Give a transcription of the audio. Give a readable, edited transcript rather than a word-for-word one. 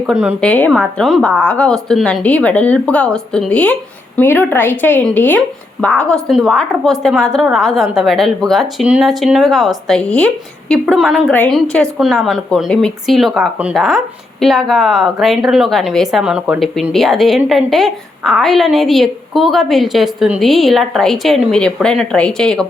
ఉంటే మాత్రం బాగా వస్తుందండి, వెడల్పుగా వస్తుంది. మీరు ట్రై చేయండి, బాగా వస్తుంది. వాటర్ పోస్తే మాత్రం రాదు అంత వెడల్పుగా, చిన్న చిన్నవిగా వస్తాయి. ఇప్పుడు మనం గ్రైండ్ చేసుకున్నాం అనుకోండి, మిక్సీలో కాకుండా ఇలాగా గ్రైండర్లో కానీ వేసామనుకోండి పిండి, అదేంటంటే ఆయిల్ అనేది ఎక్కువగా పీల్చేస్తుంది. ఇలా ట్రై చేయండి, మీరు ఎప్పుడైనా ట్రై చేయకపోతే.